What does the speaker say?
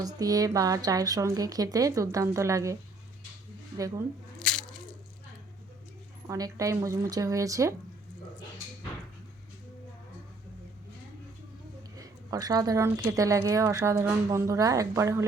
দিয়ে বা চায়ের সঙ্গে খেতে দুর্দান্ত লাগে। দেখুন অনেকটাই মুচমুচে হয়েছে, অসাধারণ খেতে লাগে, অসাধারণ বন্ধুরা। একবার হলে।